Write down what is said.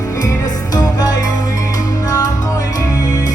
І не стукай у вікна мої.